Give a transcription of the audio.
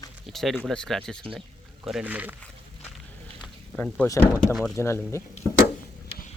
ఇటు సైడ్ కూడా స్క్రాచెస్ ఉన్నాయి ఒక రెండు మూడు. ఫ్రంట్ పొజిషన్ మొత్తం ఒరిజినల్ ఉంది.